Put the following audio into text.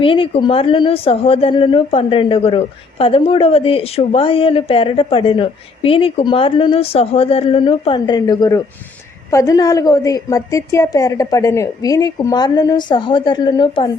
వీని కుమారులను సహోదరులను 12. 13వది షుబాయేలు పేరట పడెను. వీని కుమారులను సహోదరులను 12. 14వది మత్తిత్యా పేరట పడెను. వీని కుమారులను సహోదరులను.